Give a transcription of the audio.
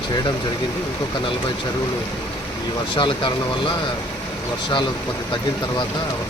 చేయడం జరిగింది. ఇంకొక 40 చెరువులు ఈ వర్షాల కారణం వల్ల వర్షాలు కొద్ది తగ్గిన తర్వాత.